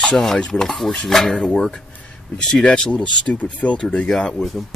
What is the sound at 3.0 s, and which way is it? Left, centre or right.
Speech, left.